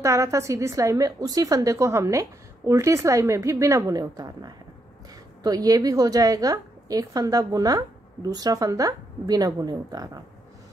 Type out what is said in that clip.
उतारा था सीधी सिलाई में, उसी फंदे को हमने उल्टी सिलाई में भी बिना बुने उतारना है। तो ये भी हो जाएगा, एक फंदा बुना, दूसरा फंदा बिना बुने उतारा।